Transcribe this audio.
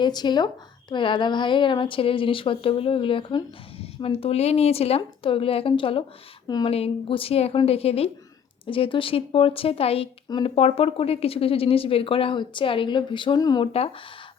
ছিল তো দাদা ভাইয়ের আর আমার ছেলের জিনিসপত্রগুলো ওগুলো এখন মানে তুলিয়ে নিয়েছিলাম, তো ওইগুলো এখন চলো মানে গুছিয়ে এখন রেখে দিই। যেহেতু শীত পড়ছে তাই মানে পরপর করে কিছু কিছু জিনিস বের করা হচ্ছে। আর এগুলো ভীষণ মোটা।